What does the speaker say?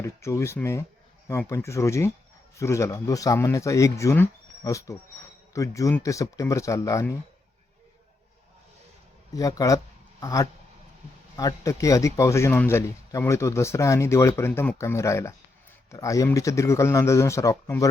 24 मे 25 रोजी सुरू झाला. जो सामान्यतः 1 जून असतो, तो जून ते सप्टेंबर चालला आणि या काळात 8% अधिक पावसाची नोंद झाली. त्यामुळे तो दसरा आणि दिवाळीपर्यंत मुक्कामी राहिला. तर IMDच्या दीर्घकालीन अंदाजानुसार ऑक्टोबर.